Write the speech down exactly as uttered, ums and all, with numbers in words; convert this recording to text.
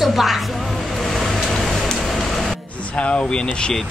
So bye. This is how we initiate.